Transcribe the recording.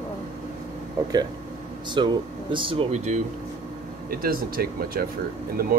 Okay, so this is what we do. It doesn't take much effort. In the morning.